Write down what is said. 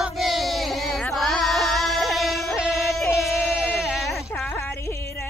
थारी।